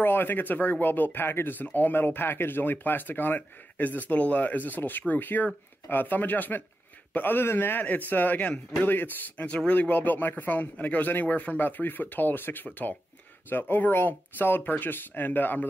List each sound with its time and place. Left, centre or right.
0.0 s a man's voice: left
7.8 s speech: left
9.5 s speech: left